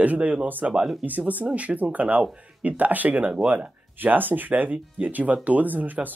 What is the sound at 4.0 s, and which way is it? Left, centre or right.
Speech, right.